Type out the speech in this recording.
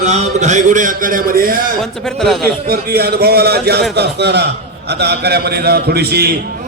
राम धायगुडे आखाड्यामध्ये पंच फिरता राहा जरा. प्रतिस्पर्धी अनुभवाला जास्त असणारा. आता आखाड्यामध्ये जरा थोडीशी.